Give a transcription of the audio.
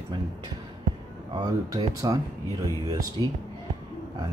All trades on Euro USD. And